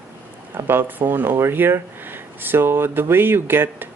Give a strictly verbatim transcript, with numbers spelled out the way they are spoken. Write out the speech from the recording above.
About phone over here. So the way you get